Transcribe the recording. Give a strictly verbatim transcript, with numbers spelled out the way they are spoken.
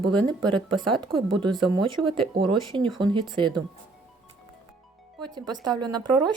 Цибулини перед посадкою буду замочувати у розчині фунгіциду. Потім поставлю на пророщення.